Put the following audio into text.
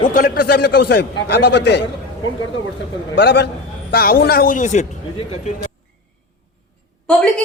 હું કલેક્ટર સાહેબને કહું સાહેબ, આ બાબતે. ફોન કરતો, વોટ્સએપ. બરાબર, તો આવું ના હોવું જોઈએ સીટ. પબ્લિક.